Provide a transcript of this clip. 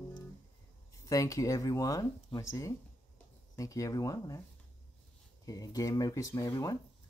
Thank you everyone. Terima kasih. Thank you everyone. Okay, again, Merry Christmas everyone.